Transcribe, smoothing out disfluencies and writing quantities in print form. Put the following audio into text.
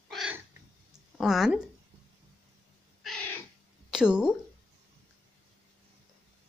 1, 2.